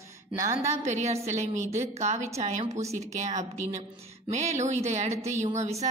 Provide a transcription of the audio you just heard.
நான் தான் பெரியார் சிலை மீது காவி சாயம் பூசியிருக்கேன் அப்படின்னு. மேலும் இதை அடுத்து இவங்க.